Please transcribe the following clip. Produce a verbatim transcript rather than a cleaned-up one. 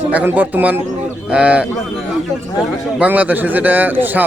এখন বর্তমান আহ, বাংলাদেশে যেটা সাপ।